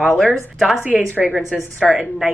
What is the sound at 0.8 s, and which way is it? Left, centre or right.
Speech, right.